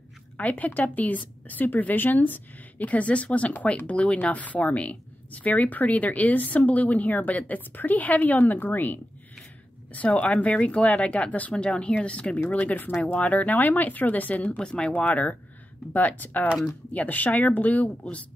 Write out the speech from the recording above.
I picked up these Supervisions because this wasn't quite blue enough for me. It's very pretty. There is some blue in here, but it's pretty heavy on the green. So I'm very glad I got this one down here. This is going to be really good for my water. Now I might throw this in with my water, but yeah, the Shire Blue was